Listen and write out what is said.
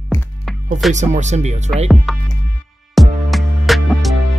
Hopefully some more symbiotes, right?